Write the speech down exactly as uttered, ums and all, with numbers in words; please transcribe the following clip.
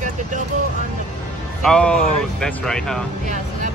Got the double on the Oh, that's right, huh? Yeah, so that.